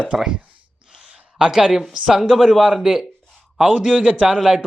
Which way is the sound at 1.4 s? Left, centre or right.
Centre.